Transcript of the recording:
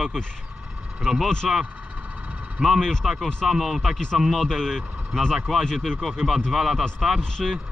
Szerokość robocza. Mamy już taki sam model na zakładzie, tylko chyba 2 lata starszy.